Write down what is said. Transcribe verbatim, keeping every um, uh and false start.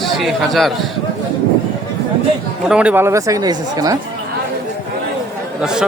আশি হাজার। মোটামুটি ভালো বেচা কিনে এসেছে না দর্শক?